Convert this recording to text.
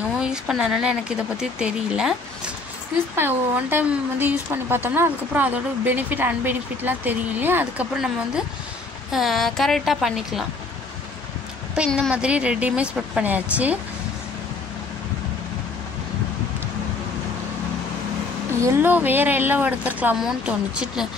Use பண்ணதுனால எனக்கு இதை பற்றி தெரியல. ஒன் டைம் வந்து யூஸ் பண்ணி பார்த்தோம்னா அதுக்கப்புறம் அதோட பெனிஃபிட் அன்பெனிஃபிட்லாம் தெரியும் இல்லையா? அதுக்கப்புறம் நம்ம வந்து கரெக்டாக பண்ணிக்கலாம். இப்போ இந்த மாதிரி ரெடியுமே ஸ்ப்ரெட் பண்ணியாச்சு. எல்லோ வேறு எல்லோ எடுத்துக்கலாமோன்னு தோணுச்சு.